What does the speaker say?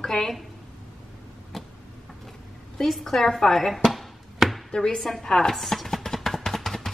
Okay? Please clarify the recent past.